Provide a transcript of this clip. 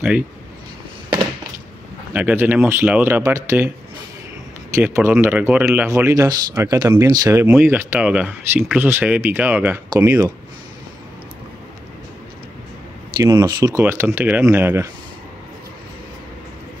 Ahí. Acá tenemos la otra parte, que es por donde recorren las bolitas. Acá también se ve muy gastado acá, incluso se ve picado acá, comido. Tiene unos surcos bastante grandes acá.